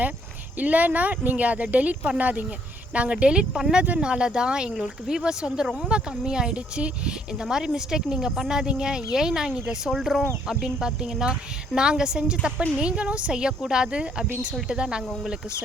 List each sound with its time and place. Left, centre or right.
0.6 s a woman's voice: right